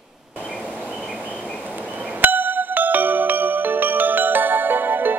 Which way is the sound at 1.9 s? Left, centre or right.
Right.